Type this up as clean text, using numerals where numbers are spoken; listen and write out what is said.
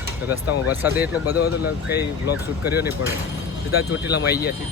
રસ્તામાં વરસાદ એટલો બધો હતો એટલે કંઈ બ્લોગ શૂટ કર્યો નહીં, પણ સીધા ચોટીલામાં આવી ગયા છીએ.